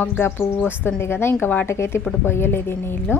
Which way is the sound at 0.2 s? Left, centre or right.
Left.